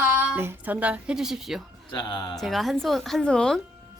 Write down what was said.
네, 전달해 주십시오. 자. 제가 한 손 한 손.